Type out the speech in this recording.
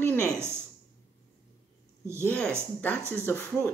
Holiness. Yes, that is the fruit.